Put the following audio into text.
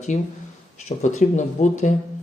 Що потрібно бути.